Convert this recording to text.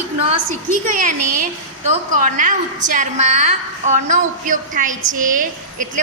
ન શીખી ગયા ને? તો કના ઉચ્ચારમાં અનો ઉપયોગ થાય છે એટલે.